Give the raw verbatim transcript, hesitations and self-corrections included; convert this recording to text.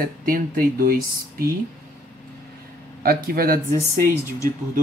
setenta e dois pi. Aqui vai dar dezesseis dividido por